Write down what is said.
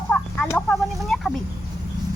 আলসুৱা বনি বনিয়ে খাবি।